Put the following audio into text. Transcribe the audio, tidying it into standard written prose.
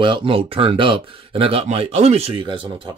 Well, no, turned up. And I got my, oh, let me show you guys what I'm talking